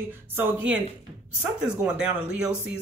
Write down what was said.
So again, something's going down in Leo season.